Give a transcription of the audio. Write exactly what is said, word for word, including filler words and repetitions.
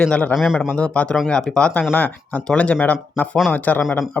இருந்தாலும் ரம்யா மேடம் வந்து பார்த்துருவாங்க. அப்படி பார்த்தாங்கன்னா நான் தொலைஞ்ச மேடம், நான் ஃபோனை வச்சிட்றேன் மேடம்.